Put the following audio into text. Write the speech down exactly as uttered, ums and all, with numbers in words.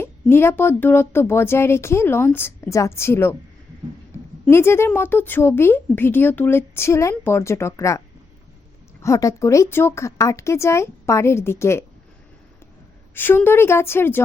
নিরাপদ দূরত্ব বজায় রেখে লঞ্চ যাচ্ছিল। নিজেদের মতো ছবি, ভিডিও তুলেছিলেন পর্যটকরা। হঠাৎ করেই চোখ আটকে যায় পাড়ের দিকে। সুন্দরী গাছের।